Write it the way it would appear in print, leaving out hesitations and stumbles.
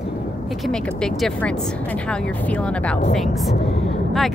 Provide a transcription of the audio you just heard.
It can make a big difference in how you're feeling about things. All right,